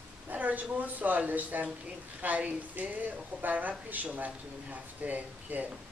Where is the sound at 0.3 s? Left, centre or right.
Right.